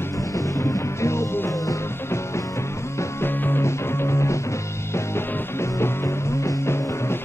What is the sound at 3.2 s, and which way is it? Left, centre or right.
Music, left.